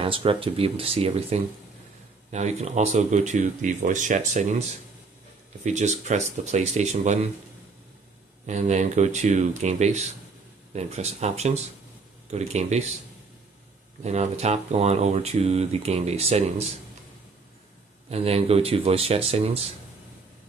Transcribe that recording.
Transcript to be able to see everything. Now you can also go to the voice chat settings. If you just press the PlayStation button and then go to GameBase, then press options, go to GameBase, then on the top go on over to the GameBase settings, and then go to voice chat settings.